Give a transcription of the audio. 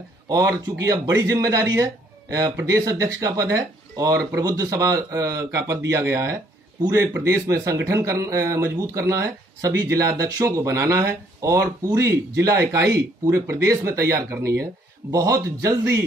और चूंकि अब बड़ी जिम्मेदारी है, प्रदेश अध्यक्ष का पद है और प्रबुद्ध सभा का पद दिया गया है, पूरे प्रदेश में संगठन मजबूत करना है, सभी जिला अध्यक्षों को बनाना है और पूरी जिला इकाई पूरे प्रदेश में तैयार करनी है। बहुत जल्दी।